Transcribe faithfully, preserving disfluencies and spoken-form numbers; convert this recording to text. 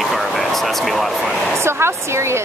Car event, so that's gonna be a lot of fun. So how serious